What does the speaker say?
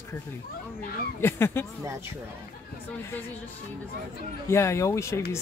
Curly. Oh, really? It's natural. So does he just shave his head? Yeah, he always shave his.